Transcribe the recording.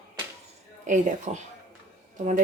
এই দেখো তোমাদের।